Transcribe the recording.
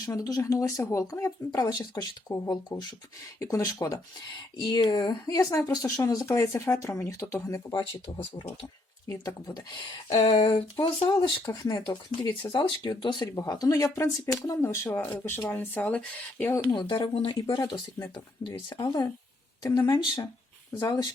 Що в мене дуже гнулася голка. Ну, я брала ще скотч таку голку, щоб яку не шкода. І я знаю просто, що воно заклеїться фетром, і ніхто того не побачить, того звороту. І так буде. По залишках ниток, дивіться, залишків досить багато. Ну, я, в принципі, економна вишивальниця, але я, ну, дерево воно і бере досить ниток. Дивіться, але, тим не менше, залишки.